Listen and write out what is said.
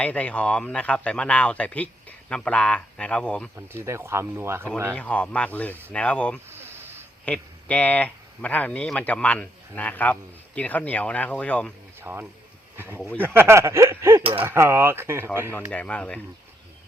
ใส่หอมนะครับ ใส่มะนาวใส่พริกน้ำปลานะครับผม มันจะได้ความนัวขึ้น วัน มา นี้หอมมากเลยนะครับผม เห็ดแกมาทำแบบนี้มันจะมันนะครับ กินข้าวเหนียวนะคุณผู้ชม ช้อน โอ้โห หยอก ช้อนนนใหญ่มากเลย